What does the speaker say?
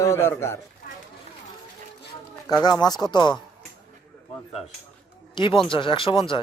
দরকার। কাকা মাছ কত? 50। কি 50? 150।